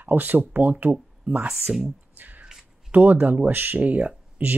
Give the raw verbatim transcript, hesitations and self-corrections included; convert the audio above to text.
ao seu ponto máximo. Toda lua cheia